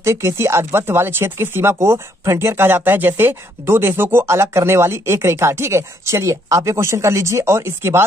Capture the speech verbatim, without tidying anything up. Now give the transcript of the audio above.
किसी आधिपत्य वाले क्षेत्र की सीमा को फ्रंटियर कहा जाता है, जैसे दो देशों को अलग करने वाली एक रेखा, ठीक है। चलिए आप ये क्वेश्चन कर लीजिए और इसके बाद।